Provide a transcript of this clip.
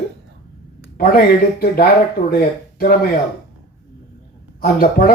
படம் எடுத்து டைரக்டருடைய திறமையால் அந்த படம்.